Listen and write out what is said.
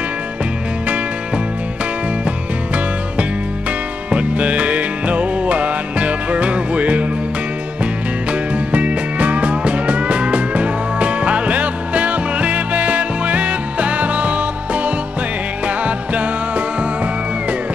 But they know I never will. I left them living with that awful thing I'd done.